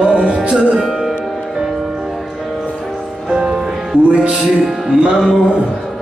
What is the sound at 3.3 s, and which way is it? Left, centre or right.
Music, right.